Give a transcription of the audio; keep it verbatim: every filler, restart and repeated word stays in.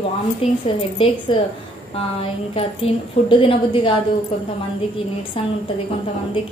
Vomitings, headaches, ఇంకా తిన్ food తినబుద్ధి కాదు కొంతమందికి, నీరసంగా ఉంటుంది కొంతమందికి.